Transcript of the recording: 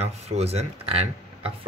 Frozen and a